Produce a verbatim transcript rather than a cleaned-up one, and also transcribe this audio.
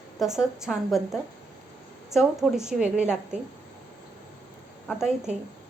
तसंच छान बनतं, चव थोडीशी वेगळी लागते. आता इथे.